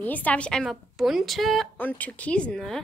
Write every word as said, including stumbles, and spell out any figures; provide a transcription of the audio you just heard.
Da habe ich einmal bunte und türkisene.